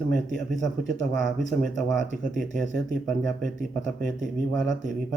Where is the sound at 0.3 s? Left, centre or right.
Centre.